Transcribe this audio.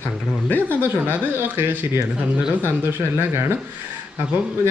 സങ്കടമുണ്ട്, സന്തോഷമുണ്ട്, അത് ഓക്കെ ശരിയാണ്. സങ്കടവും സന്തോഷവും എല്ലാം കാണും. അപ്പം.